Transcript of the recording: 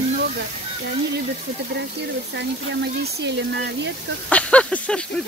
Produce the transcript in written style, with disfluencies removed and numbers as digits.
Много, и они любят фотографироваться, они прямо висели на ветках.